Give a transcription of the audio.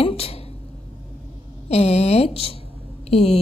H.